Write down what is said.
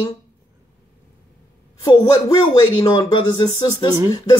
For what we're waiting on, brothers and sisters. The